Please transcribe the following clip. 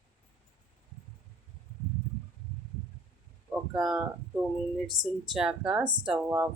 ఒక 2 minutes ఉంచాక stove off.